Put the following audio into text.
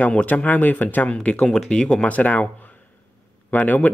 Theo 120% cái công vật lý của ma sát đao. Và nếu